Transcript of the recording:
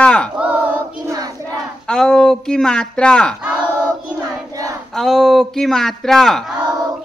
ओ की मात्रा। औ की मात्रा। औ की मात्रा। औ की मात्रा।